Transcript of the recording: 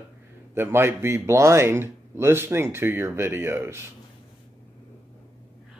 that might be blind listening to your videos?